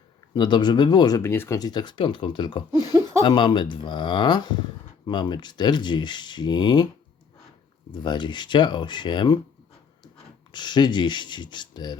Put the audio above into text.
No dobrze by było, żeby nie skończyć tak z piątką tylko. A mamy 2, mamy 40, 28, 34.